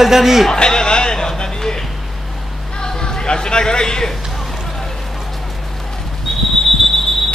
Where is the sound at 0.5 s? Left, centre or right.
Left.